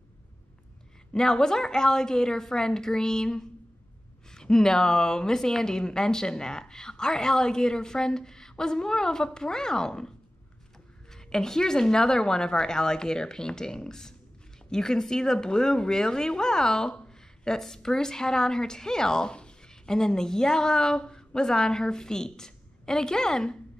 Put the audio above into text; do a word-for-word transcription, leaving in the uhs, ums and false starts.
Now, was our alligator friend green? No, Miss Andy mentioned that. Our alligator friend was more of a brown. And here's another one of our alligator paintings. You can see the blue really well that Spruce had on her tail, and then the yellow was on her feet. And again,